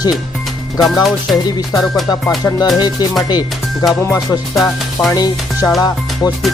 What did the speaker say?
છે. ગામડાઓ શહેરી વિસ્તારો કરતાં પાછળ ન રહે તે માટે ગામોમાં સ્વચ્છતા, પાણી, શાળા, હોસ્પિટલ.